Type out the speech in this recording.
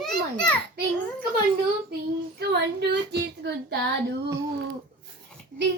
Pink మండు, pink మండు తీసుకుంటాను.